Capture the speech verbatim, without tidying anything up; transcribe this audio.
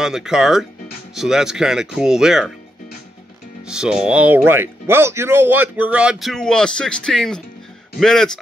On the card. So that's kind of cool there. So, all right. Well, you know what? We're on to uh, sixteen minutes.